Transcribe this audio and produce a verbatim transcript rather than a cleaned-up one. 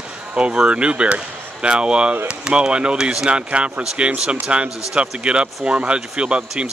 over Newberry. Now, uh, Mo, I know these non-conference games, sometimes it's tough to get up for them. How did you feel about the team's